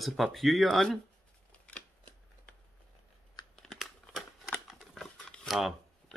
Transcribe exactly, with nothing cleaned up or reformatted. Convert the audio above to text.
Papier hier an. Ah.